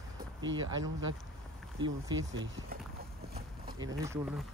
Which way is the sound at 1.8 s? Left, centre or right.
Centre.